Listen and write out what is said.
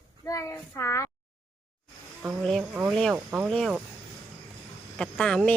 ด้วยนะคะ เอาแล้ว เอาแล้ว เอาแล้ว กะต่าแม่